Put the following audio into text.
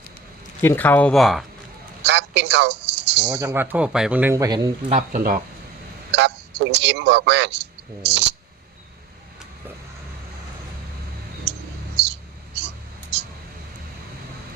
กินข้าวบ่ ครับ กินข้าว โอ้ จังว่าโทรไปบางนึงบ่เห็นรับซั่นดอก ครับ เพิ่งอิ่มออกมา โอ้